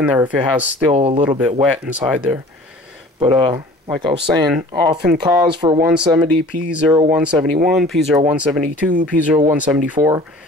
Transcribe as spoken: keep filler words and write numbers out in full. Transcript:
In there if it has still a little bit wet inside there. But uh, like I was saying, often cause for one seventy, P zero one seventy-one, P zero one seventy-two, P zero one seventy-four.